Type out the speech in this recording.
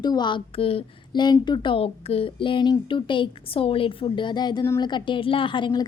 To walk, learn to talk, learning to take solid food, അതായത് നമ്മൾ കട്ടിയായിട്ടുള്ള ആഹാരങ്ങൾ.